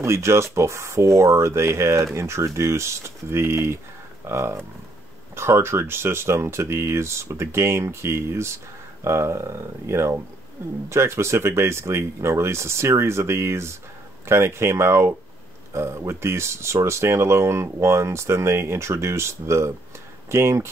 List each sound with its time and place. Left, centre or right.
0.0 s speech: right